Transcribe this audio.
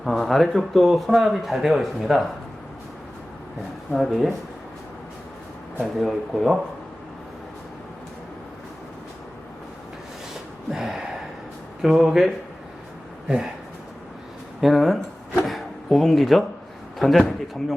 아래쪽도 수납이 잘 되어 있습니다. 네, 수납이 잘 되어 있고요. 네, 쪽에 네, 얘는 오븐기죠. 전자레인지 겸용.